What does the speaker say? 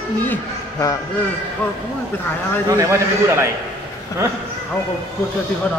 มี ฮะ เออก็โอ้ยไปถ่ายอะไร ตรงไหนว่าจะไม่พูดอะไร เขาก็พูดเชื่อชื่อเขาหน่อย